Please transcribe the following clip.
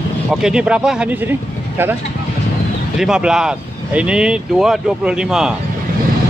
Okey, ini berapa ini sini? Sekarang? 15. Ini 2 25.